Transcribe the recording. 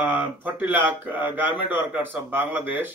40 lakh garment workers of Bangladesh.